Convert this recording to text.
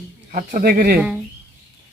হাত সাথে করে। হ্যাঁ।